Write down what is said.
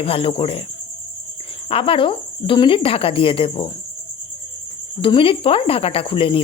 ভালো করে। আবারও 2 মিনিট ঢাকা দিয়ে দেব। 2 মিনিট পর ঢাকাটা খুলে নিলাম।